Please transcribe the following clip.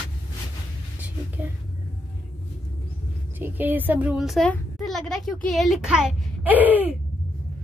ठीक है ठीक है, ये सब रूल्स है। लग रहा है क्योंकि ये लिखा है।